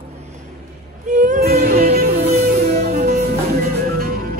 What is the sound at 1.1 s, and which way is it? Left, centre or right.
Music, right.